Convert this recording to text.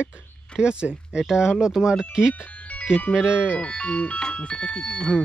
ঠিক আছে, এটা হলো তোমার কিক, কিক মেরে।